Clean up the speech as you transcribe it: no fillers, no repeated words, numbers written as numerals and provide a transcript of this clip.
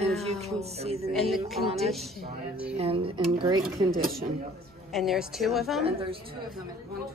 And you can see the name on it, and in great condition. And there's two of them? And there's two of them at one.